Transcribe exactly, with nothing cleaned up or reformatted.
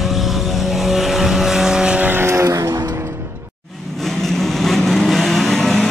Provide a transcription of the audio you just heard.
(no speech)